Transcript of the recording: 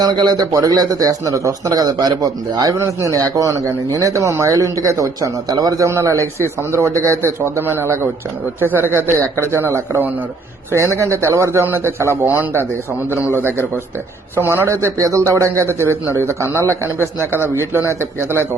వెనకాలైతే పరుగులు అయితే తీస్తున్నారు, చూస్తున్నారు కదా పారిపోతుంది. హాయ్ ఫ్రెండ్స్, నేను ఏకవాను కానీ నేనైతే మా మైలు ఇంటికి అయితే వచ్చాను. తెల్లవారుజామున అలా లెగిసి సముద్ర ఒడ్డుకి అయితే చూద్దామని అలాగే వచ్చాను. వచ్చేసరికి అయితే ఎక్కడ జనాలు అక్కడ ఉన్నారు. సో ఎందుకంటే తెల్లవారుజామున అయితే చాలా బాగుంటది సముద్రంలో దగ్గరకు వస్తే. సో మనోడైతే పీతలు తవ్వడానికి అయితే తిరుగుతున్నాడు. ఇది కన్నాల్లో కనిపిస్తున్నాయి కదా, వీటిలోనైతే పీతలు అయితే.